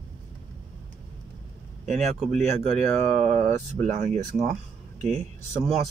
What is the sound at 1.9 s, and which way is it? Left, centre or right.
Speech, right.